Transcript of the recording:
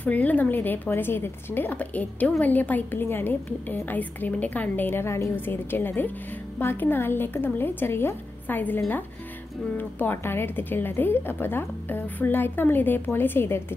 Full നമ്മൾ ഇതേപോലെ ചെയ്തെടുത്തിട്ടുണ്ട്. അപ്പോൾ ഏറ്റവും വലിയ പൈപ്പിൽ ഞാൻ ഐസ്ക്രീമിന്റെ കണ്ടെയ്നറാണ് യൂസ് ചെയ്തിട്ടുള്ളത്. ബാക്കി നാലിലേക്ക് നമ്മൾ ചെറിയ സൈസിലുള്ള പോട്ടാണ് എടുത്തിട്ടുള്ളത്. അപ്പോൾ അതാ ഫുള്ളായിട്ട് നമ്മൾ ഇതേപോലെ ചെയ്തെടുത്തിട്ടുണ്ട്.